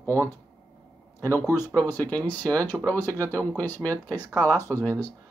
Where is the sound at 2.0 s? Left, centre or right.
Centre.